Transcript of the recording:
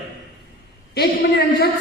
एक म्हणजे त्यांच्या.